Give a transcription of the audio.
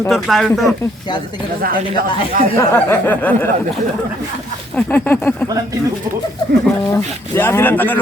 Tour tayo to. Si ate taga Walang tinubo. Oh, Si ate lang taga.